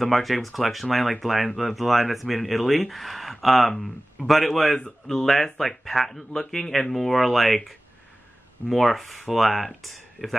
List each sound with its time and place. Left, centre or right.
0.0 s speech: centre
4.7 s speech: centre
5.1 s speech: centre